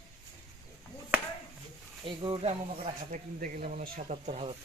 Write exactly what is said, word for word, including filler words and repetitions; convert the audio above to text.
এই গরুটা মনে করো হাটে কিনতে গেলে মনে হয় সাতাত্তর হাজার।